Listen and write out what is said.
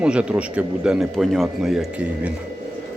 Може, трошки буде непонятно, який він.